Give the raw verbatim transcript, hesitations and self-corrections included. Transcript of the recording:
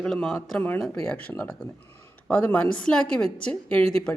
മാത്രമാണ് റിയാക്ഷൻ നടക്കുന്നത്. അപ്പോൾ അത് മനസ്സിലാക്കി വെച്ച് എഴുതി പഠിക്കുക.